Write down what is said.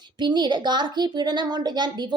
പിന്നീട് ഗാർഹിക പീഡനം കൊണ്ട് ഞാൻ